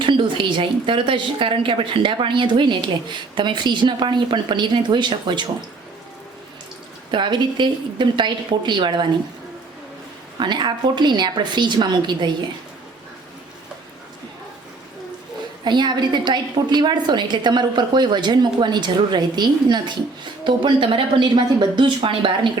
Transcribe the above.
ઠંડુ થઈ જાય તરત જ, કારણ કે આપણે ઠંડા પાણીએ ધોઈને એટલે તમે ફ્રીજના પાણીએ પણ પનીરને ધોઈ શકો છો. તો આવી રીતે એકદમ ટાઈટ પોટલી વાળવાની અને આ પોટલીને આપણે ફ્રીજમાં મૂકી દઈએ. અહીંયા આવી રીતે ટાઈટ પોટલી વાળશો ને એટલે તમારા ઉપર કોઈ વજન મૂકવાની જરૂર રહેતી નથી, તો પણ તમારા પનીરમાંથી બધું જ પાણી બહાર નીકળી.